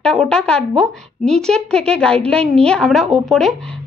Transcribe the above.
ওটা কাটবো। নিচের থেকে গাইডলাইন নিয়ে আমরা ওপরে।